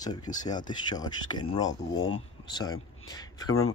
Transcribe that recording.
So we can see our discharge is getting rather warm. So if I can remember